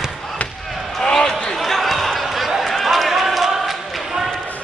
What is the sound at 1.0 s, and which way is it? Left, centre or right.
Basketball bounce, centre.